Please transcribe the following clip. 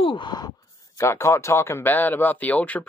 Got caught talking bad about the Ultra.